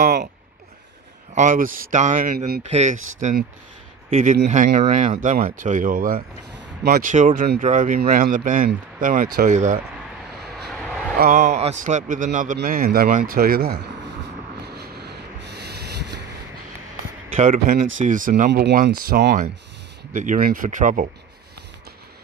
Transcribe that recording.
Oh, I was stoned and pissed and he didn't hang around. They won't tell you all that. My children drove him round the bend. They won't tell you that. Oh, I slept with another man. They won't tell you that. Codependency is the number one sign that you're in for trouble.